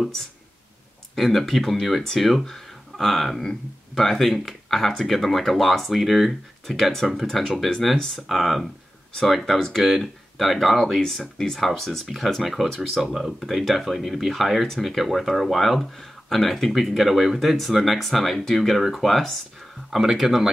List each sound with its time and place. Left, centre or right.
1.1 s speech: centre